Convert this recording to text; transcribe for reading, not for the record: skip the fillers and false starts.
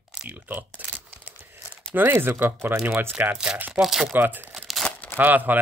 jutott. Na, nézzük akkor a 8 kártyás pakkokat. Hát, ha